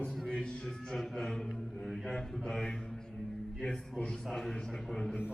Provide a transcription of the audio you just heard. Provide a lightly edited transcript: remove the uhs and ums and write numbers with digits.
Posługujecie się sprzętem, jak tutaj jest korzystany, że tak powiem, ten